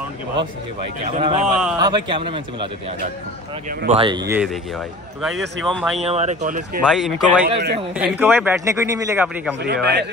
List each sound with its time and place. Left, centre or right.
1.1 s speech: right
1.4 s speech: centre
1.8 s a man's voice: centre
3.8 s a man's voice: centre
4.4 s speech: centre
5.9 s speech: right
6.8 s speech: centre
7.4 s speech: right
8.0 s a man's voice: centre
9.6 s speech: right